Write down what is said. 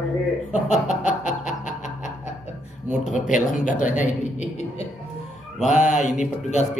Muter film katanya ini. Wah, ini petugas.